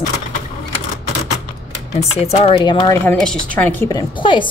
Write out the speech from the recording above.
And see, I'm already having issues trying to keep it in place.